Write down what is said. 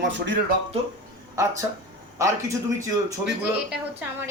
তোমার শরীরের রক্ত। আচ্ছা, আর কিছু তুমি ছবিগুলো? এটা হচ্ছে আমার।